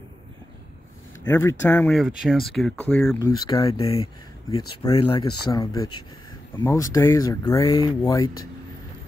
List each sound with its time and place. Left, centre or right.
1.2 s speech: centre
3.2 s speech: centre